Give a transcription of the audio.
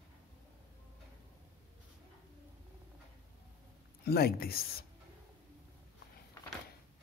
Like this.